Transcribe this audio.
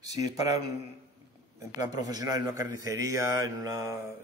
Si es para en plan profesional, en una carnicería, en una.